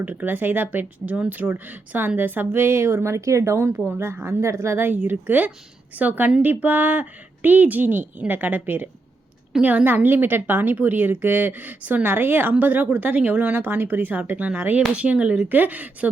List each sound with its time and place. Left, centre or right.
0.0 s speech: right